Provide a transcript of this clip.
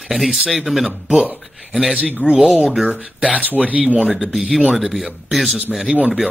And he saved them in a book. And as he grew older, that's what he wanted to be. He wanted to be a businessman. He wanted to be a